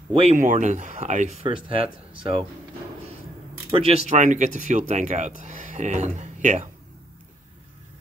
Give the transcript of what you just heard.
Way more than I first had, so we're just trying to get the fuel tank out, and yeah.